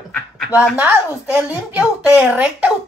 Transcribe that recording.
No a nada, usted es limpia, usted es recta, usted.